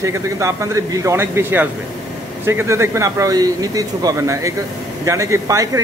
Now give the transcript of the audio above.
সেক্ষেত্রে কিন্তু আপনাদের বিলটা অনেক বেশি আসবে। সেক্ষেত্রে দেখবেন আপনারা ওই নিতে ইচ্ছুক হবেন না। জানে কি পাইকারি।